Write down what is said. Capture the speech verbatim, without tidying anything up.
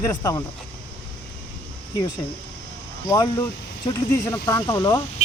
బెదిరిస్తూ ఉంటారు. ఈ విషయం వాళ్ళు చెట్లు తీసిన ప్రాంతంలో.